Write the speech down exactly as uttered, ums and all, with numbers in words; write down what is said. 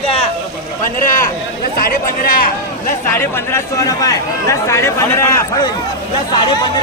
पंद्रह, साढ़े पंद्रह, साढ़े पंद्रह सौ रुपए, साढ़े पंद्रह, साढ़े पंद्रह।